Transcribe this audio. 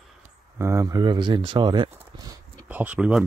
Whoever's inside it possibly won't